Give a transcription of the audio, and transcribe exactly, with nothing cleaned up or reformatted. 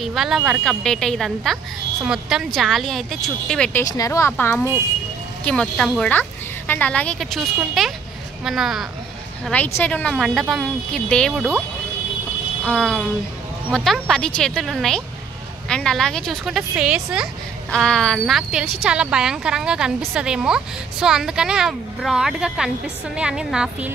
ఇవాళ work update ఇదంతా. So మొత్తం జాలి అయితే చుట్టి పెట్టేసినారు ఆ పాముకి మొత్తం కూడా. అండ్ అలాగే ఇక్కడ చూసుకుంటే మన రైట్ సైడ్ ఉన్న మండపంకి దేవుడు మొత్తం పది చేతులు ఉన్నాయి. అండ్ అలాగే చూసుకుంటే ఫేస్ నాకు తెలిసి చాలా భయంకరంగా కనిపిస్తుందేమో, సో అందుకనే బ్రాడ్గా కనిపిస్తుంది అని నా ఫీలింగ్.